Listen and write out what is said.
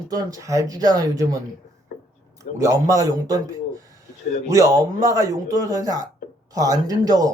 용돈 잘 주잖아 요즘은. 우리 엄마가 용돈을 더 이상 더 안 준 적은.